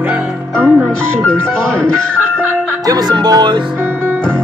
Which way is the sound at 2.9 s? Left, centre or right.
Right.